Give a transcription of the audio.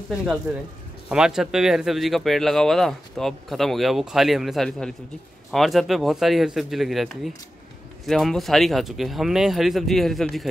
से निकालते थे। हमारे छत पे भी हरी सब्जी का पेड़ लगा हुआ था, तो अब ख़त्म हो गया, वो खा ली हमने सारी सब्जी। हमारे छत पे बहुत सारी हरी सब्जी लगी रहती थी, इसलिए हम वो सारी खा चुके हैं। हमने हरी सब्जी खाई।